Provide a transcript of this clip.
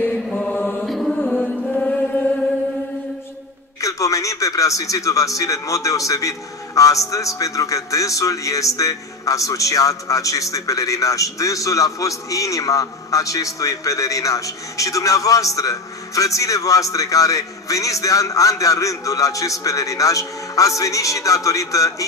Îl pomenim pe Preasfințitul Vasile în mod deosebit astăzi, pentru că dânsul este asociat acestui pelerinaj. Dânsul a fost inima acestui pelerinaj. Și dumneavoastră, frățiile voastre care veniți de an, an de-a rândul la acest pelerinaj, ați venit și datorită